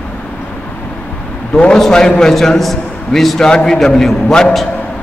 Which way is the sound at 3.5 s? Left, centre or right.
Centre.